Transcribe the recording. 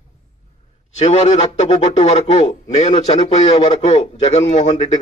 చివరి రక్తపు బొట్టు వరకు, నేను చనిపోయే వరకు జగన్మోహన్ రెడ్డి.